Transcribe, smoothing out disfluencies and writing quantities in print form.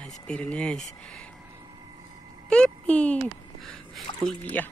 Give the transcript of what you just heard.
Nice, very nice. Pipi. Uy.